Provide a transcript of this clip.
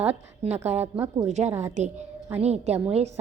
नकारात्मक ऊर्जा राहते आणि त्यामुळे.